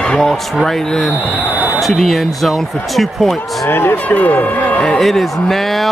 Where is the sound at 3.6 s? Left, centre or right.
Left.